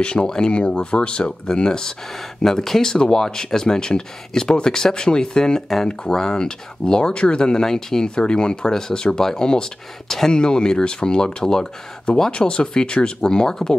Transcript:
Any more Reverso than this. Now, the case of the watch, as mentioned, is both exceptionally thin and grand, larger than the 1931 predecessor by almost 10 millimeters from lug to lug. The watch also features remarkable